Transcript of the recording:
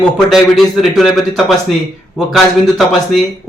मोफत diabetes retinopathy तपासणी व काचबिंदू तपासणी.